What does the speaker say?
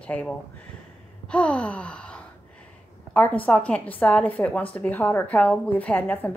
Table. Arkansas can't decide if it wants to be hot or cold. We've had nothing.